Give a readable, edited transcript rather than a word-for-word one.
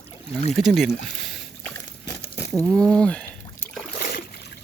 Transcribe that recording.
หลังนี้ก็จังเด่น โอ้ย